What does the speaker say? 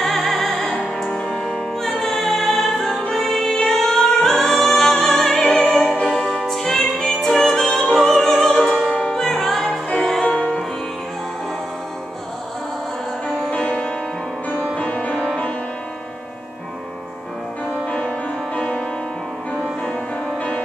Whenever we arrive, take me to the world where I can be alive.